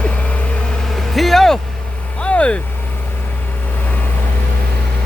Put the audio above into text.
อีกทีเอา ไป